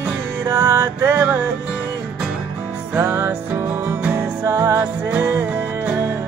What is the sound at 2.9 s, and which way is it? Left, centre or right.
Music, right.